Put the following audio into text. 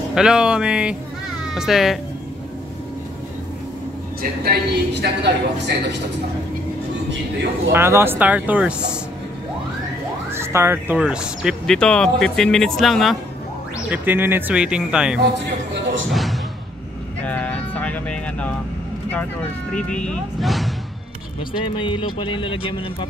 Hello, May. Basta. 絶対に行きたくない惑星の一つだ。 Ano to? Star Tours. Star Tours. Dito, 15 minutes lang, no? 15 minutes waiting time. Yan, sakay kami ng ano, Star Tours 3D. Basta may ilaw pala yung lalagyan mo ng